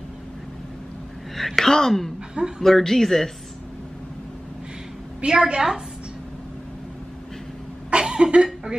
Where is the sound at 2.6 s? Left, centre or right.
Centre.